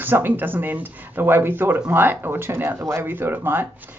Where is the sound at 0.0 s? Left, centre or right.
Right.